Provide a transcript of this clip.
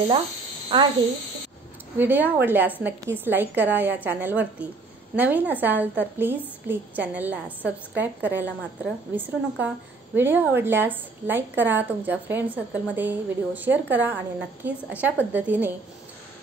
आहे. व्हिडिओ आवडल्यास नक्कीच लाईक करा. या चॅनलवरती नवीन असाल तर प्लीज प्लीज चॅनलला सबस्क्राईब करायला मात्र विसरू नका. व्हिडिओ आवडल्यास लाईक करा, तुमच्या फ्रेंड सर्कलमध्ये व्हिडिओ शेअर करा आणि नक्कीच अशा पद्धतीने.